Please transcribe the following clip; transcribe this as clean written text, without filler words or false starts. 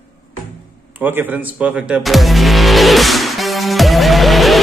Okay friends, பர்ஃபெக்டாக play ஆகுது.